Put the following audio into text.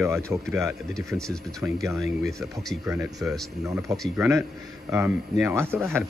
I talked about the differences between going with epoxy granite versus non-epoxy granite. Now, I thought I had a